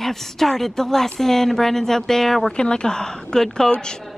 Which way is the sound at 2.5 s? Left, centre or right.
Left.